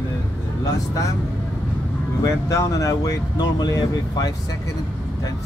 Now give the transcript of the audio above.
Last time we went down and I wait normally every 5 seconds, 10.